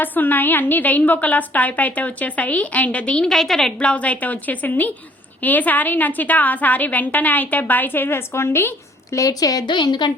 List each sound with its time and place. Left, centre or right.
0.0 s a woman's voice: left
3.2 s a woman's voice: centre
3.8 s a woman's voice: centre; by 8.7 s left
9.1 s a woman's voice: left